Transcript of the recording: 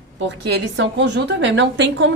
Porque eles são conjuntos mesmo, não tem como.